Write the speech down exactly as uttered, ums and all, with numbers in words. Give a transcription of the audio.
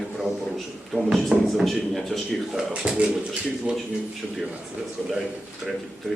Правопорушень, в тому числі за вчинення тяжких та особливо тяжких злочинів чотирнадцять, це складає три.